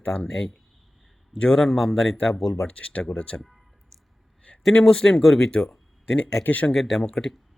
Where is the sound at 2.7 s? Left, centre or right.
Left.